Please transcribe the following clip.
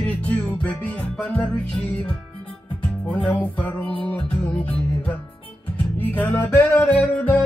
Two baby, hapana ruchiva, ona mufaro munotunjiva ikana bero rerudo.